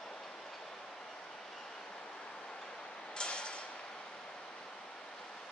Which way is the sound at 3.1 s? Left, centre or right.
Left.